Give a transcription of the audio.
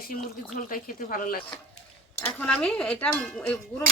দেশি মুরগির ঝোলটাই খেতে ভালো লাগে। এখন আমি এটা গুঁড়ো।